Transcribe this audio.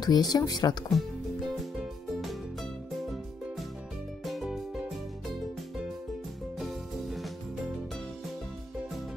Gotuje się w środku.